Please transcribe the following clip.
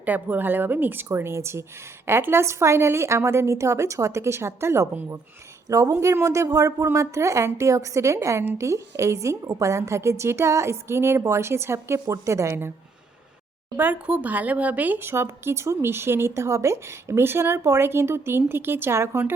এটা ভালোভাবে মিক্স করে নিয়েছি। At last finally আমাদের নিতে হবে 6 থেকে 7টা লবঙ্গ। লবঙ্গের মধ্যে ভরপুর মাত্রা antioxidant, anti ageing উপাদান থাকে, যেটা স্কিনের বয়সের ছাপকে পড়তে দেয় না। এবার খুব ভালোভাবে সব কিছু মিশিয়ে নিতে হবে। মেশানোর পরে কিন্তু 3 থেকে 4 ঘন্টা।